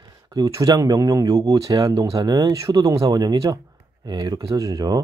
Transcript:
그리고 주장, 명령, 요구, 제한 동사는 should 동사 원형이죠. 예, 이렇게 써주죠.